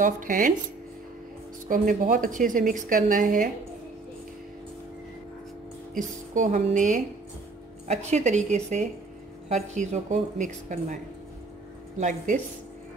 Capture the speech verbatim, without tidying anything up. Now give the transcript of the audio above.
Soft hands. इसको हमने बहुत अच्छे से मिक्स करना है। इसको हमने अच्छे तरीके से हर चीज़ों को मिक्स करना है, लाइक this.